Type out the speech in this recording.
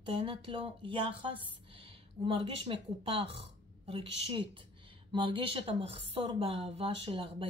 נותנת לו יחס, הוא מרגיש מקופח רגשית, מרגיש את המחסור באהבה שלך.